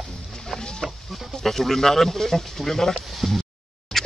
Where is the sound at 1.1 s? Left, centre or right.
Centre.